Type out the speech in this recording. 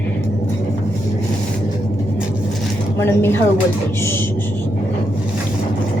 म्हणून मी हळू बोलते.